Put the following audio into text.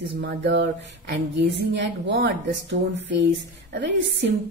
His mother and gazing at what? The stone face, a very simple.